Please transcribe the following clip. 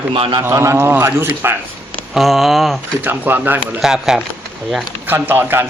กุมารนั้นตอนนั้นผมอายุ18 อ๋อ คือจำความได้หมดเลย ครับครับขออนุญาต ขั้นตอนการ